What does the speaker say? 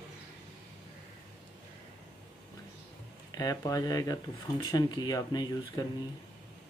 App आ जाएगा तो function की आपने यूज़ करनी है।